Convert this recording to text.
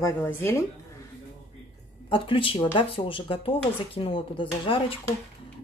Добавила зелень. Отключила, да, все уже готово. Закинула туда зажарочку.